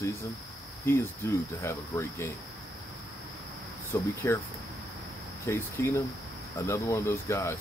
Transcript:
Season, he is due to have a great game. So be careful. Case Keenum, another one of those guys.